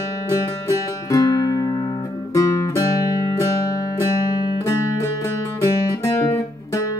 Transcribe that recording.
(no speech)